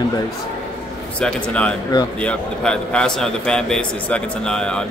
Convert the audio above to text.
Base. Second to none. Yeah. Yep. The passion of the fan base is second to none.